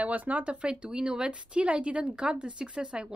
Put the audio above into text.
I was not afraid to innovate. Still, I didn't got the success I